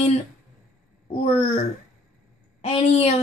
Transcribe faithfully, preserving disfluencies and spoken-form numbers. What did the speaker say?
Or any of